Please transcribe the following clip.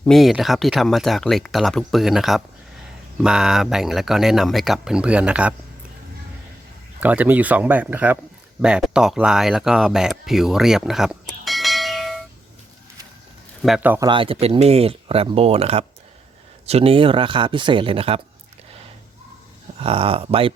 มีดนะครับที่ทำมาจากเหล็กตลับลูกปืนนะครับ มาแบ่งและก็แนะนำให้กับเพื่อนๆนะครับ ก็จะมีอยู่ 2 แบบนะครับ แบบตอกลายแล้วก็แบบผิวเรียบนะครับ แบบตอกลายจะเป็นมีดแรมโบ้นะครับ ชุดนี้ราคาพิเศษเลยนะครับ ใบ